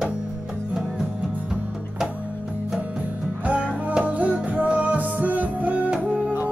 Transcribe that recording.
Out across the blue.